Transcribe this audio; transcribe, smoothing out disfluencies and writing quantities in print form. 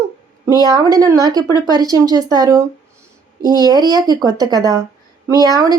మీ ఆవిడను నాకెప్పుడు పరిచయం చేస్తారు? ఈ ఏరియాకి కొత్త కదా. మీ ఆవిడ.